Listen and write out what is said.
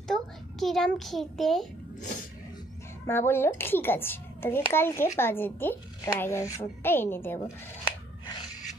তো কিরাম খেতে। মা বলল, ঠিক আছে, তোকে কালকে বাজার দিয়ে ড্রাগন ফ্রুটটা এনে দেবো।